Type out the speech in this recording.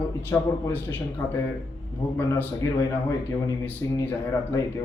Ichchhapor police station ખાતે ભોગ બનનાર સગીર વયના હોય તેઓની મિસિંગની જાહેરાત લઈ તેઓ.